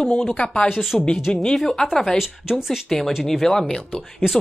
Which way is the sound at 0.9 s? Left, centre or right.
Centre.